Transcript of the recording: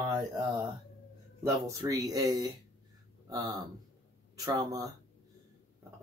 My level 3A trauma.